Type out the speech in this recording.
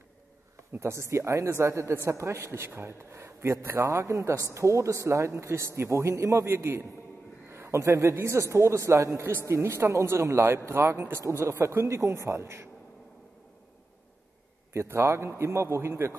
Und das ist die eine Seite der Zerbrechlichkeit. Wir tragen das Todesleiden Christi, wohin immer wir gehen. Und wenn wir dieses Todesleiden Christi nicht an unserem Leib tragen, ist unsere Verkündigung falsch. Wir tragen immer, wohin wir